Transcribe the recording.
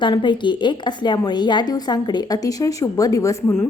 एक असल्यामुळे या दिवसांकडे अतिशय शुभ दिवस म्हणून.